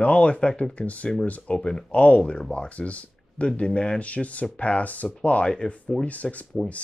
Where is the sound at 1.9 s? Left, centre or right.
Left.